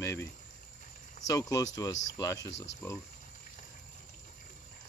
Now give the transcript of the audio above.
Maybe. So close to us, splashes us both.